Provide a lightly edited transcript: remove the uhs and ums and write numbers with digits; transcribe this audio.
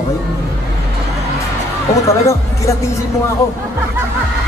Okay? Oo, talaga, kilatisin mo nga ako.